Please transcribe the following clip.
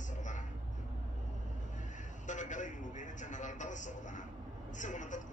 Socdana Dabagalay Moogeyna, Jenaraal daba socdana isaguna dadku.